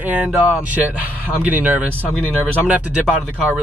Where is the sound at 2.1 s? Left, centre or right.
Left.